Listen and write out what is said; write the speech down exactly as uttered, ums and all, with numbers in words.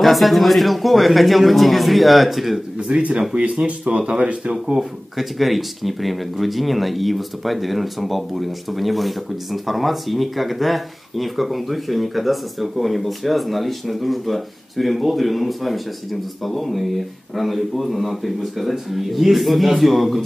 Касательно Стрелкова, я хотел бы телезри... а, телезрителям пояснить, что товарищ Стрелков категорически не приемлет Грудинина и выступает доверенным лицом Бабурина, чтобы не было никакой дезинформации. И никогда, и ни в каком духе он никогда со Стрелковым не был связан. А личная дружба с Юрием Болдыревым, ну мы с вами сейчас сидим за столом, и рано или поздно нам кто-нибудь сказать. И есть видео,